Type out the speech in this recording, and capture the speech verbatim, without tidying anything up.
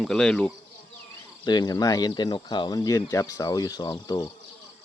ก็เลยลุก ตื่นขึ้นมาเห็นแต่นกเขามันยืนจับเสาอยู่สองตัว